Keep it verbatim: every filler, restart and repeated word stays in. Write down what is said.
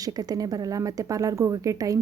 ಅವಶ್ಯಕತೆನೇ ಬರಲ್ಲ. ಮತ್ತು ಪಾರ್ಲರ್ಗೆ ಹೋಗೋಕ್ಕೆ ಟೈಮ್.